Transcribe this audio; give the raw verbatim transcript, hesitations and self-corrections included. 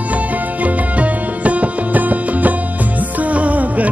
सागर।